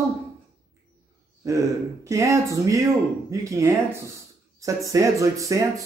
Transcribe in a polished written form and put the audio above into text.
500, 1000, 1500, 700, 800.